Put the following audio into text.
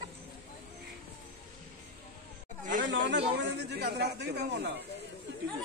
ଆରେ ନନା, ସମସ୍ତେ।